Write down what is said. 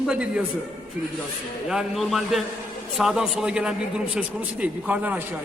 Bir yazı türüdür aslında. Yani normalde sağdan sola gelen bir durum söz konusu değil. Yukarıdan aşağı.